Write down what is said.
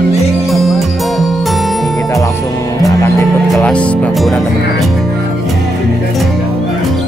Ini kita langsung akan ikut kelas babonan teman-teman.